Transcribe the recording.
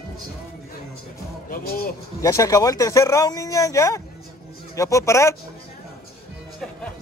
Ya se acabó el tercer round, niña, ya. ¿Ya puedo parar?